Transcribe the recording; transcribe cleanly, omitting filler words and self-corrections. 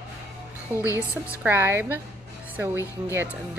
Please subscribe so we can get